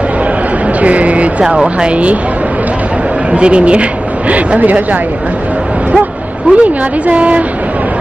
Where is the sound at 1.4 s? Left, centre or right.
Right.